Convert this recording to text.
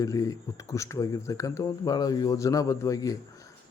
ಉತ್ಕೃಷ್ಟವಾಗಿರ್ತಕ್ಕಂಥ ಒಂದು ಭಾಳ ಯೋಜನಾಬದ್ಧವಾಗಿ.